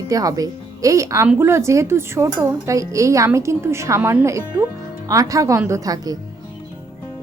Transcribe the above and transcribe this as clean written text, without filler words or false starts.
দিতে হবে। এই আমগুলো যেহেতু ছোট, তাই এই আমে কিন্তু সামান্য একটু আঠা গন্ধ থাকে।